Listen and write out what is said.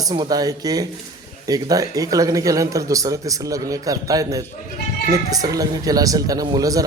मुद्दा आहे की एकदा एक लग्न केल्यानंतर दुसरं तिसरं लग्न करता येत नाहीत आणि तिसरं लग्न केलं असेल, त्यांना मुलं जर.